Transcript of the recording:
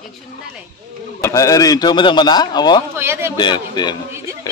ओमफ्राय ओरैनोथ' मोजांबा ना आब'? दे दे।